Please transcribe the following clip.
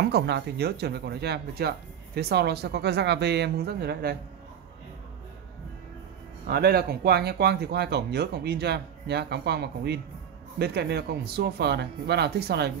Cắm cổng nào thì nhớ chuyển về cổng đấy cho em, được chưa? Phía sau nó sẽ có cái jack AV em hướng dẫn rồi đấy, đây. Đây là cổng quang nhé, quang thì có hai cổng, nhớ cổng in cho em nhá, cắm quang và cổng in. Bên cạnh đây là cổng subwoofer này, thì bác nào thích sau này.